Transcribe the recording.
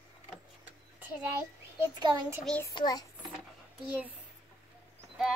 Today it's going to be Celestia's.